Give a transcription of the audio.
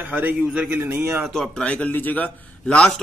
हर एक यूजर के लिए नहीं है, तो आप ट्राई कर लीजिएगा। लास्ट।